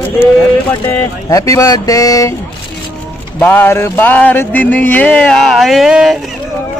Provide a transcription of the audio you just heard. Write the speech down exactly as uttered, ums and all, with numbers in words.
Happy birthday. बार बार दिन ये आए.